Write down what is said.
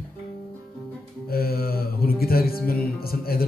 Hono guitariste men Assane Aydara.